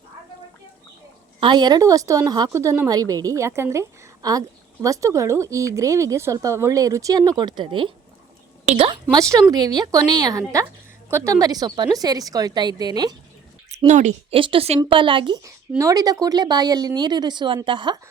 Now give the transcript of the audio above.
ಆ ಎರಡು ವಸ್ತುವನ್ನು ಹಾಕುವುದನ್ನು ಮರಿಬೇಡಿ, ಯಾಕಂದರೆ ಆ ವಸ್ತುಗಳು ಈ ಗ್ರೇವಿಗೆ ಸ್ವಲ್ಪ ಒಳ್ಳೆಯ ರುಚಿಯನ್ನು ಕೊಡ್ತದೆ. ಈಗ ಮಶ್ರೂಮ್ ಗ್ರೇವಿಯ ಕೊನೆಯ ಹಂತ, ಕೊತ್ತಂಬರಿ ಸೊಪ್ಪನ್ನು ಸೇರಿಸಿಕೊಳ್ತಾ ಇದ್ದೇನೆ. ನೋಡಿ, ಎಷ್ಟು ಸಿಂಪಲ್ ಆಗಿ ನೋಡಿದ ಕೂಡಲೇ ಬಾಯಲ್ಲಿ ನೀರೂರಿಸುವಂತಹ.